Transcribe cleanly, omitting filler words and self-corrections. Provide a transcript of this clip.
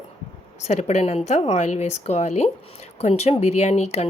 సరిపడినంత ఆయిల్ వేసుకోవాలి. కొంచెం బిర్యానీ.